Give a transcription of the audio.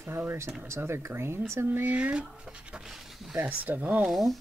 Flowers and those other grains in there. Best of all.